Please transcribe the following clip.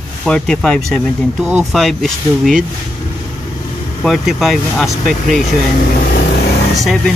45 17. 205 is the width, 45 yung aspect ratio, and yung 7.